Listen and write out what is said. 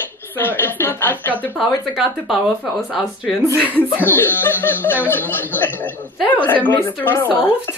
So it's not I've got the power, it's I got the power for us Austrians. So there was a mystery solved.